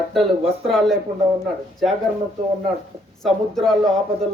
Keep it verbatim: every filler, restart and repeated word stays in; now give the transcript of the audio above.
బట్టలు వస్త్రాలు లేకుండా ఉన్నాడు, జాగరణతో ఉన్నాడు, సముద్రాల్లో ఆపదలు.